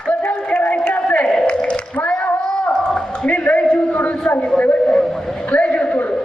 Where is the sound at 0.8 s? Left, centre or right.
Left.